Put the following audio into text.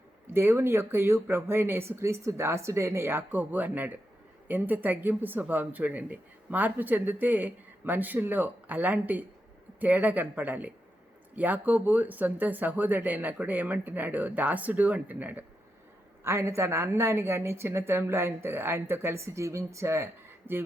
దేవుని యొక్కయు ప్రభు అయిన యేసుక్రీస్తు దాసుడైన యాకోబు అన్నాడు. ఎంత తగ్గింపు స్వభావం చూడండి. మార్పు చెందితే మనుషుల్లో అలాంటి తేడా కనపడాలి. యాకోబు సొంత సహోదరుడైనా కూడా ఏమంటున్నాడు? దాసుడు అంటున్నాడు. ఆయన తన అన్నాని కానీ చిన్నతనంలో ఆయనతో కలిసి.